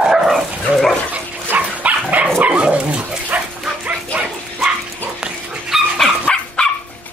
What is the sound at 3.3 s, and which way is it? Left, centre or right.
Bow-wow, right.